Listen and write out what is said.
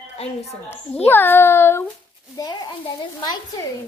I need some more. Whoa! There, and then it's my turn.